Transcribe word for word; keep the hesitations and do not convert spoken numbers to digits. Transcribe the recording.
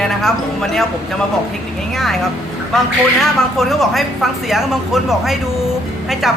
นะครับผมวันนี้ผมจะมาบอกเทคนิคง่ายๆครับ บางคนนะบางคนก็บอกให้ฟังเสียง บางคนบอกให้ดูให้จับ